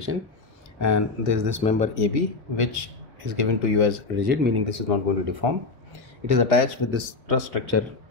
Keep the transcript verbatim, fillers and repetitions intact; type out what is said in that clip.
And there is this member A B, which is given to you as rigid, meaning this is not going to deform. It is attached with this truss structure.